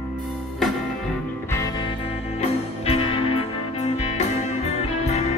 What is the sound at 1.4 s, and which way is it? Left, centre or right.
Music, centre.